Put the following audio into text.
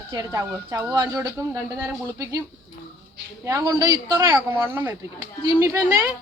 ചേട്ടാ ചവ് ചവ് വാങ്ങിച്ചു കൊടുക്കും, രണ്ടു നേരം കുളിപ്പിക്കും. ഞാൻ കൊണ്ടുപോയി ഇത്രയാക്കും, വണ്ണം വെപ്പിക്കും. ജിമ്മി പെന്നെ.